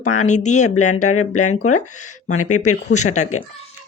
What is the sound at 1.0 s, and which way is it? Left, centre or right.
Speech, left.